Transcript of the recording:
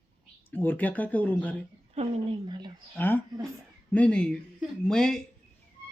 और क्या क्या करूँगा रे? हमें नहीं मालूम. हाँ? बस. नहीं, मैं।